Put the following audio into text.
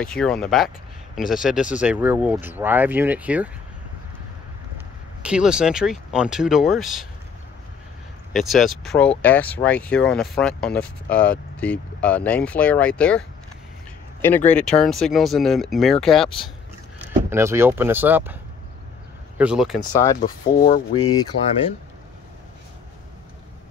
Here on the back. And as I said, this is a rear wheel drive unit here. Keyless entry on two doors. It says Pro S right here on the front, on the name flare right there. Integrated turn signals in the mirror caps. And as we open this up, here's a look inside before we climb in.